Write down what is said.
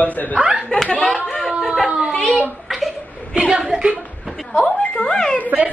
177. Wow! Oh my God!